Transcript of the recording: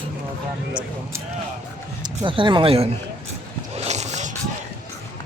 Nasaan yung mga yun?